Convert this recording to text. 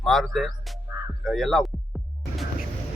ಮಾರದೆ ಎಲ್ಲ.